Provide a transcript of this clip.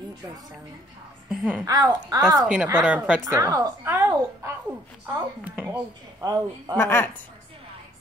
Eat myself. Ow, ow, That's peanut butter and pretzel. Ow, ow, ow, ow, ow, ow, Maat.